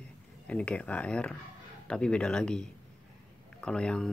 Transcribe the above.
NGKR, tapi beda lagi. Kalau yang